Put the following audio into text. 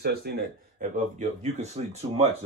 Such thing that if you can sleep too much.